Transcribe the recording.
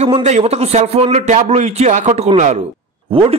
ముందే యువతకు సెల్ ఫోన్లు, ట్యాబ్లు ఇచ్చి ఆకట్టుకున్నారు. ఓటు.